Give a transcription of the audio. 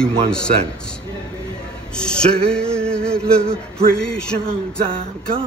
Cents. Celebration time. Come.